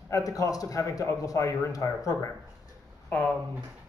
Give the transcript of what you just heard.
at the cost of having to uglify your entire program.